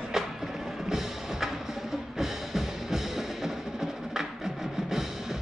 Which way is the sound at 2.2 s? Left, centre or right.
Centre.